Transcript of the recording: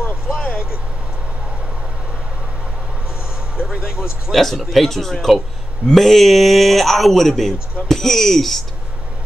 That's when the Patriots were cold. Man, I would have been pissed.